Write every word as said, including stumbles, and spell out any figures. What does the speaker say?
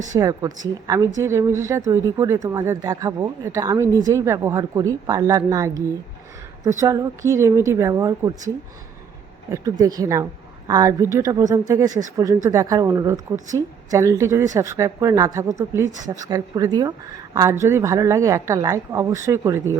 Share করছি। আমি যে রেমেডিটা তৈরি করে তোমাদের দেখাবো, এটা আমি নিজেই ব্যবহার করি পার্লার না গিয়ে। তো চলো, কি রেমেডি ব্যবহার করছি একটু দেখে নাও। আর ভিডিওটা প্রথম থেকে শেষ পর্যন্ত দেখার অনুরোধ করছি। চ্যানেলটি যদি সাবস্ক্রাইব করে না থাকো তো প্লিজ সাবস্ক্রাইব করে দিও, আর যদি ভালো লাগে একটা লাইক অবশ্যই করে দিও।